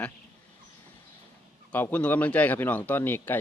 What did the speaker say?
ขอบคุณทุกกำลังใจครับพี่น้องตอนนี้ใกล้